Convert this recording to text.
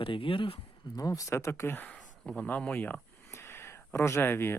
Перевірив, ну, все-таки вона моя. Рожеві.